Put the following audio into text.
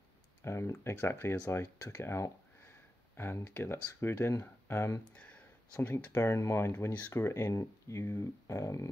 exactly as I took it out, and get that screwed in. Something to bear in mind, when you screw it in, you